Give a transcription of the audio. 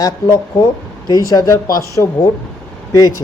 1,23,500 vote পেয়েছে।